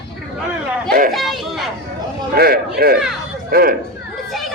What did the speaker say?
ஆ, ஆ, ஆ. குடிசைகள்.